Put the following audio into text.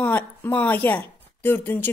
Mayə dördüncü.